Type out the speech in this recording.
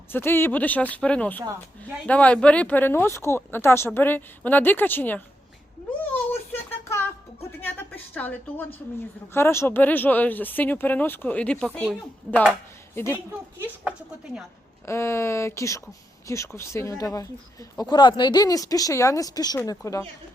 Це ти її будеш зараз в переноску. Да. Я її Давай, бери переноску. Наташа, бери. Вона дика чи ні? Ну, ось така. Котенята пищали, то вон що мені зробили. Хорошо, бери синю переноску, іди пакуй. Синю? Да. Іди Синю кішку чи котенят? Кішку. Кішку в синю, давай. Кішку. Акуратно, йди, не спіши, я не спішу нікуди. Ні.